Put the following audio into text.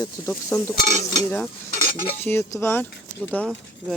Fiyatı 99 lira bir fiyatı var. Bu da böyle.